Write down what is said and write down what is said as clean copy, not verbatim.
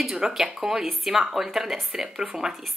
Vi giuro che è comodissima, oltre ad essere profumatissima.